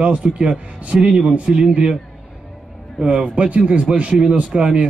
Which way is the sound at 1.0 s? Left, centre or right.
Right.